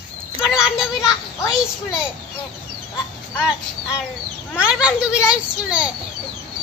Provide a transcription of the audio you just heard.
আমার বান্ধবীরা ওই স্কুলে, আর মার বান্ধবীরা স্কুলে।